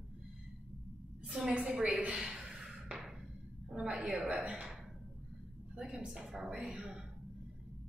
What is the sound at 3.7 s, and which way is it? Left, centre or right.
A woman's voice, centre.